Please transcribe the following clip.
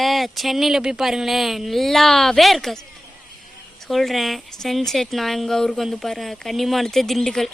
சென்னையில் போய் பாருங்களேன், நல்லாவே இருக்காது. சொல்கிறேன், சன்செட் நான் எங்கள் ஊருக்கு வந்து பாருங்கள், கன்னிமானத்து திண்டுக்கல்.